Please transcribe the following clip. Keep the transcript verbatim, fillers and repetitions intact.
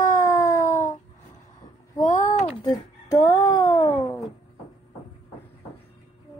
Wow, the dog.